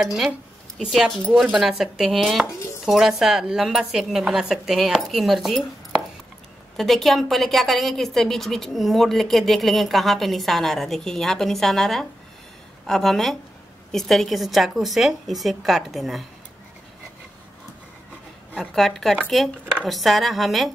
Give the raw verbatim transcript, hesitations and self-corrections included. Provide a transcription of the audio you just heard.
में इसे आप गोल बना सकते हैं, थोड़ा सा लंबा शेप में बना सकते हैं, आपकी मर्जी। तो देखिए हम पहले क्या करेंगे कि इस तरह बीच बीच मोड़ लेके देख लेंगे कहाँ पे निशान आ रहा है। देखिए यहाँ पे निशान आ रहा है। अब हमें इस तरीके से चाकू से इसे काट देना है। अब काट काट के और सारा हमें।